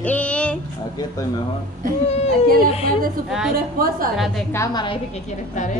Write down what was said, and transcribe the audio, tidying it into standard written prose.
Aquí estoy mejor. Aquí a la par de su futura esposa. Tras de cámara dice que quiere estar.